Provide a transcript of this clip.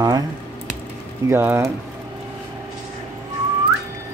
You got.